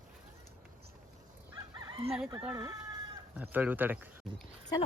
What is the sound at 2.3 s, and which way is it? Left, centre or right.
Speech, centre.